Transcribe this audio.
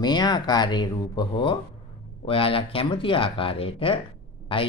මේ ආකාරයේ රූප හෝ ඔයාලා කැමති ආකාරයට.